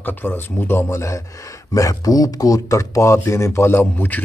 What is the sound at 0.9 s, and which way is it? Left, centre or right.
Speech, left.